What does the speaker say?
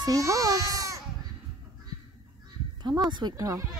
See horse. Come on, sweet girl.